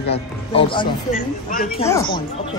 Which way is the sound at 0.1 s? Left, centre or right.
Centre.